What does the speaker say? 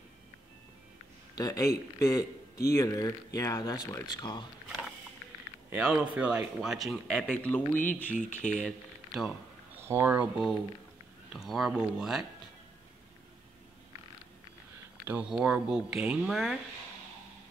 The 8-Bit Theater. Yeah, that's what it's called. And I don't feel like watching Epic Luigi Kid, the horrible what? The horrible gamer?